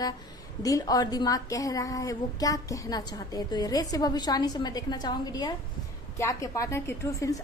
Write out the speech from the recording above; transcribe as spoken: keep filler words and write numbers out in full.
दिल और दिमाग कह रहा है, वो क्या कहना चाहते हैं। तो ये रेत से भविष्यवाणी से मैं देखना चाहूंगी डियर कि आपके पार्टनर की ट्रू फीलिंग्स।